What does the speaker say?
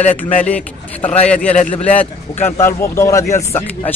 الملك، تحت الراية ديال هذه البلاد، وكنطالبوا بدوره ديال السقي.